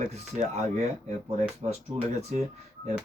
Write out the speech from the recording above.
লিখেছি আগে, এরপর x plus two লিখেছি। এর।